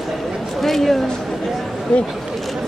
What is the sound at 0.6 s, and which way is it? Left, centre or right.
Speech, centre.